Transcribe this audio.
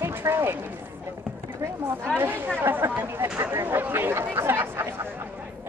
Hey Trey, your grandma's here. That's your grandma too.